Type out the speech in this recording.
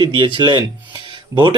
দিয়েছিলেন। ভোটের।